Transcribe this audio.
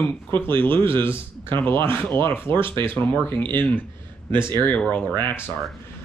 Quickly loses kind of a lot of floor space when I'm working in this area where all the racks are.